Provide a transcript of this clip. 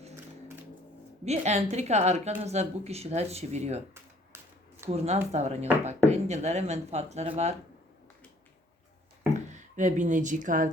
Bir entrika arkanızda bu kişiler çeviriyor. Kurnaz davranıyorlar. Bak, kendileri menfaatleri var. Ve binici kart.